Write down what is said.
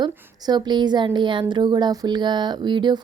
So please అండి, అందరూ కూడా ఫుల్గా వీడియో.